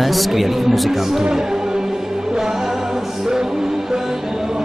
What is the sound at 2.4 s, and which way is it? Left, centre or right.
Music, centre.